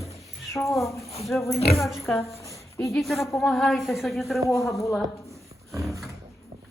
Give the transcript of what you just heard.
Що, Джавеліночка, ідіть, допомагайте, сьогодні тривога була.